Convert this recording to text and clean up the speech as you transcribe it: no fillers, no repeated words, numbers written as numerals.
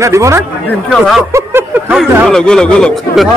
দিব না? বলক বলক বলক।